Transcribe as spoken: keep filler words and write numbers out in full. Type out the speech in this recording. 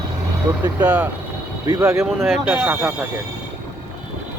প্রত্যেকটা বিভাগে মনে হয় একটা শাখা থাকে।